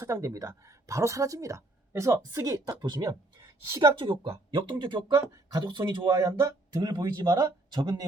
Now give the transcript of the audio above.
저장됩니다. 바로 사라집니다. 그래서 쓰기 딱 보시면 시각적 효과, 역동적 효과, 가독성이 좋아야 한다, 등을 보이지 마라, 적은 내용.